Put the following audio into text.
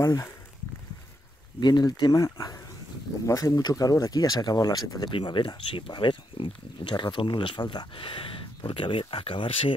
Viene el tema, como hace mucho calor aquí ya se ha acabado la seta de primavera. Sí, a ver, mucha razón no les falta. Porque, a ver, acabarse.